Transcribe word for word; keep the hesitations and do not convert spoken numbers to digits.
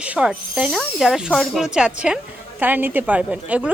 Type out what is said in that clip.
Short, তাই না? যারা শর্টগুলো চাচ্ছেন তারা নিতে পারবেন এগুলো।